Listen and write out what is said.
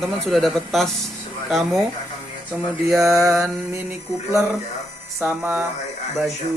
Teman sudah dapat tas kamu, kemudian mini coupler sama baju.